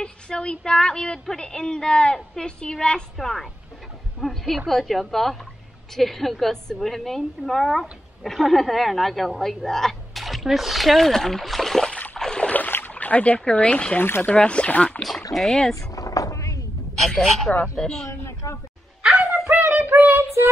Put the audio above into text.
So we thought we would put it in the fishy restaurant. When people jump off to go swimming tomorrow, they're not gonna like that. Let's show them our decoration for the restaurant. There he is. A dead crawfish. I'm a pretty princess.